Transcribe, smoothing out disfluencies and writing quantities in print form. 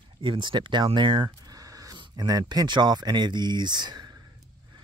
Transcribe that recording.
Even snip down there, and then pinch off any of these.